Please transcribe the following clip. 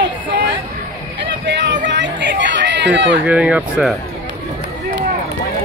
People are getting upset.